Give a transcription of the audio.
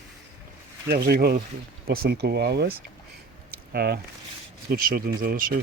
Я вже його пасинкував весь, а тут ще один залишився.